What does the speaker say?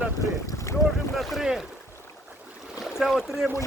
На 3. Множимо на 3. Це отримує.